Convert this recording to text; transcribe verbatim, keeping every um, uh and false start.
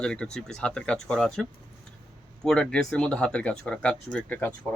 একটা three piece, হাতের কাজ করা আছে, পুরোটা ড্রেসের মধ্যে হাতের কাজ করা, কারচুপি একটা কাজ করা।